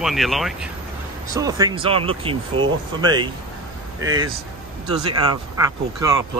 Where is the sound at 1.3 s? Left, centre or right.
Centre.